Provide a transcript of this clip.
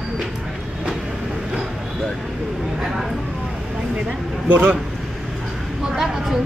Đây. Một thôi. Một bát có trứng.